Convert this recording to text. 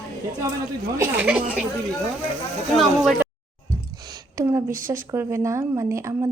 খেতে হবে না, তুই ধর না, হনুমান দিবি, ধর। না, মোবাইলটা। তোমরা বিশ্বাস করবে না, মানে আমার।